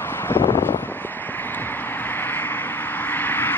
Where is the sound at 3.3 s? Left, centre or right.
Left.